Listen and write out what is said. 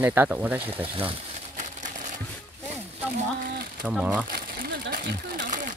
Này ta tổ đó sẽ tại nó. Trong mỏ. Trong mỏ.